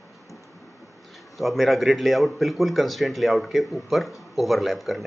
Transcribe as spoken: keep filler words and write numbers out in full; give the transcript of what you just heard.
तो अब मेरा ग्रिड लेआउट बिल्कुल कंस्ट्रेंट लेआउट के ऊपर ओवरलैप करने।